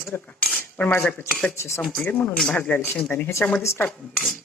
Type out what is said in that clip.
बरं का, पण माझ्याकडचे कच्चे संपले म्हणून भाजलेले शेंगदाणे ह्याच्यामध्येच टाकून दिले.